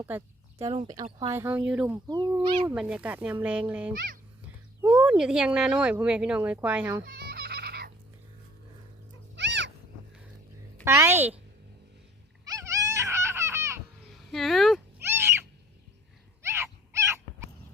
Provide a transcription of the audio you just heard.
ก็จะลงไปเอาควายเฮาอยู่ดุมพูดบรรยากาศยามแรงแรง พูดอยู่เทียงนาน้อยพ่อแม่พี่น้องเอ้ยควายเฮา ไป เอา